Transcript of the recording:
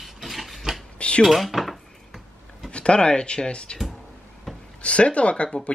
Все. Вторая часть. С этого, как вы